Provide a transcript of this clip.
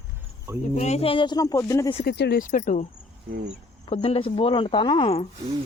ఇప్పుడు నేను ఏం చేస్తున్నాం, పొద్దున్న తీసుకొచ్చి తీసిపెట్టు. పొద్దున్న లేచి బోలు వండుతాను.